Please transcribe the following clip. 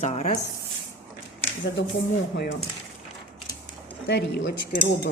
Зараз за допомогою тарілочки робимо.